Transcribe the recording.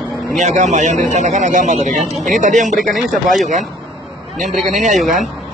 Ini agama, yang direncanakan agama tadi kan? Ini tadi yang berikan ini siapa, Ayu kan? Ini yang berikan ini Ayu kan?